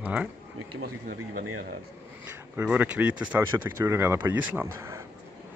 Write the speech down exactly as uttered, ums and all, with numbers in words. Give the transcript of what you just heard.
Nej. Mycket man skulle kunna riva ner här. Det var det kritiskt till arkitekturen redan på Island.